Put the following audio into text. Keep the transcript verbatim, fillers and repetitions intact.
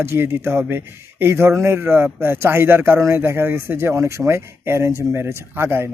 সাজিয়ে দিতে হবে। এই ধরনের আহ, চাহিদার কারণে দেখা গেছে যে অনেক সময় অ্যারেঞ্জ ম্যারেজ আগায় না।